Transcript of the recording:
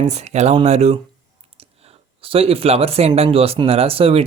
Friends, ఎలా ఉన్నారు? So ఈ ఫ్లవర్స్ ఏంటని చూస్తున్నారా? సో వీటి